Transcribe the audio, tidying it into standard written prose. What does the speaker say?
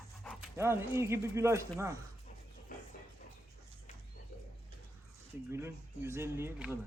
Yani iyi ki bir gül açtın ha. İşte gülün güzelliği bu kadar.